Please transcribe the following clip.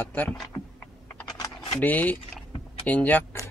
Diinjak.